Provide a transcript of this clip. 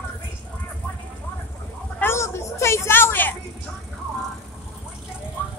Hey, look, it's Chase Elliott.